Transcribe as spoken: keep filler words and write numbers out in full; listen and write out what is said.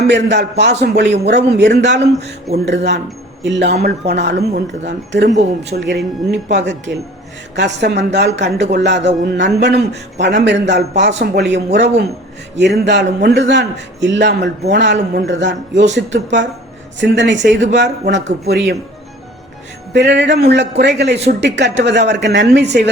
இருந்தால் பாசம் பொழியும் உறவும் இருந்தாலும் ஒன்றுதான், இல்லாமல் போனாலும் ஒன்றுதான். திரும்பவும் சொல்கிறேன், உன்னிப்பாக கேள். கஷ்டம் வந்தால் கண்டு கொள்ளாத உன் நண்பனும் பணம் இருந்தால் பாசம் பொழியும் உறவும் இருந்தாலும் ஒன்றுதான், இல்லாமல் போனாலும் ஒன்றுதான். யோசித்துப்பார், சிந்தனை செய்து பார், உனக்கு புரியும். பிறரிடம் உள்ள குறைகளை சுட்டிக்காட்டுவது அவருக்கு நன்மை செய்வது.